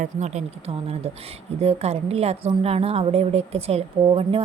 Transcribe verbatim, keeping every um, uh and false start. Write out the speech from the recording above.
കേട്ടോ എനിക്ക് തോന്നണത്. ഇത് കറണ്ട് ഇല്ലാത്തത് കൊണ്ടാണ് അവിടെ ഇവിടെയൊക്കെ ചില പോവേണ്ടി.